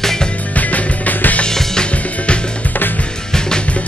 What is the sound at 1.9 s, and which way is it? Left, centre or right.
Music, left.